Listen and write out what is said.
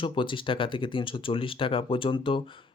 25 টাকা থেকে 340 টাকা পর্যন্ত।